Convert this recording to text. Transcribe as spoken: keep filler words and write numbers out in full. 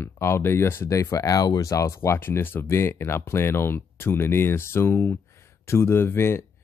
All day yesterday for hours, I was watching this event, and I plan on tuning in soon to the event.